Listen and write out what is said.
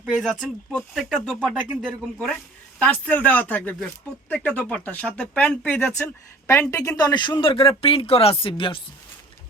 পেয়ে যাচ্ছেন। প্রত্যেকটা দোপাট্টা কিন্তু এরকম করে টার্সেল দেওয়া থাকবে ভিউয়ার্স, প্রত্যেকটা দোপাট্টার সাথে প্যান্ট পেয়ে যাচ্ছেন। প্যান্টে কিন্তু অনেক সুন্দর করে প্রিন্ট করা আছে ভিউয়ার্স।